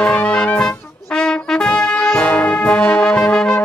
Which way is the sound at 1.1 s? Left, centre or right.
Centre.